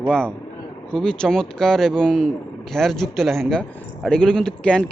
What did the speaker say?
Wow, খুবই চমৎকার এবং ঘেরযুক্ত লেহেঙ্গা। আর এগুলো কিন্তু ক্যান।